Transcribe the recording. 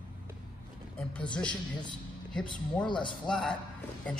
And position his hips more or less flat and